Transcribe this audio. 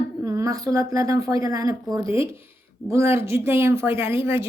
Mahsulotlardan foydalanib ko'rdik. Bular judayam foydali va.